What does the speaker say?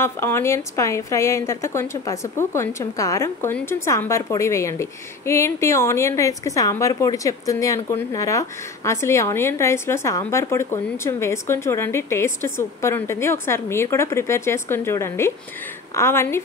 Onions fry అయిన తర్వాత కొంచెం పసుపు, కొంచెం కారం, కొంచెం సాంబార్ పొడి వేయండి. ఏంటి ఆనియన్ రైస్కి సాంబార్ పొడి చెప్తుంది అనుకుంటున్నారా? అసలు ఈ ఆనియన్ రైస్లో సాంబార్ పొడి కొంచెం వేసుకొని చూడండి, టేస్ట్ సూపర్ ఉంటుంది. ఒకసారి మీరు కూడా ప్రిపేర్ చేసుకొని చూడండి. అవన్నీ.